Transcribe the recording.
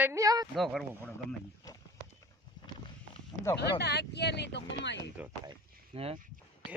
ધંધો કરવો પડે ગમે તે. ધંધો કરો. ગાંડા હાકીએ નહીં તો કમાય. ધંધો થાય. હે.